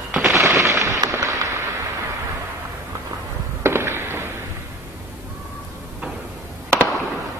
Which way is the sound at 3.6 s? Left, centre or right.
Right.